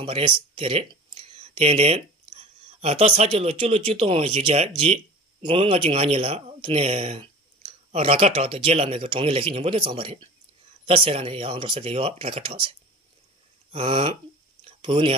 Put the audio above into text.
པ་རེད། དེ་རེད། དེ་ཡིན་དུས། ད་ས་བྱི་ལོ་སྤྱི་ལོ་1408། དགུང་ལོ་52ལ་དེ་ནས་ར་ཁ་བྲག་ཏུ་རྗེ་བླ་མའི་གི་དྲང་ངེས་ལེགས་བཤད་སྙིང་པོ་དེ་བརྩམས་པ་རེད། ད་སེ་ར་ནས་ཡར་འགྲོ་ས་དེ་ཡོད་ར་ཁ་བྲག་ཟེར། བོད་ནས།